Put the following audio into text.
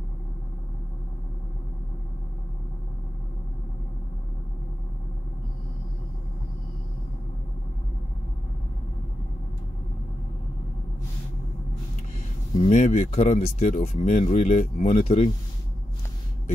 Maybe current state of main relay monitoring.